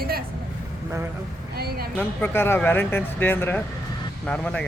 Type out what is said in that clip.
ನನ್ನ ಪ್ರಕಾರ Valentine's day ಅಂದ್ರೆ ನಾರ್ಮಲಾಗಿ.